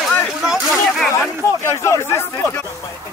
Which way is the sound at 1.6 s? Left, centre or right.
Left.